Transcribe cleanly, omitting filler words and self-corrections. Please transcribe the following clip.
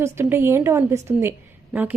చూస్తుంటే ఏంటో అనిపిస్తుంది నాకు.